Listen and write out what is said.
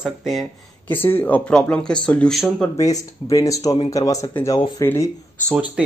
सकते हैं, किसी प्रॉब्लम के सोल्यूशन पर बेस्ड ब्रेनस्टॉर्मिंग करवा सकते हैं जहाँ वो फ्रीली सोचते।